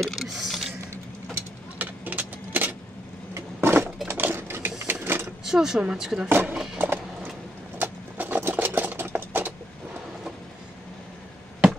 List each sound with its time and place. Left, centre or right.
0.0 s a sound: centre
1.3 s vehicle: right
3.3 s a sound: right
4.1 s sewing machine: right
4.8 s printer: right
5.4 s speech: centre
6.2 s speech: right
6.5 s a sound: centre
7.8 s engine: right